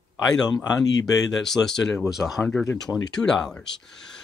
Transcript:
item on eBay that's listed. It was $122.